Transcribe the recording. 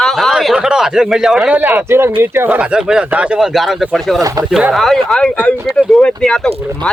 ના, થોડો ખડો હાજર મેળ જાવ. હેડો લે, હાથીરક નીચે. હાજર મેળ જાશે, ગારામ છે, પડશે વરસ, પડશે વરસ. આવી આવી આવી બેટો ધોવે જ નહીં આ તો.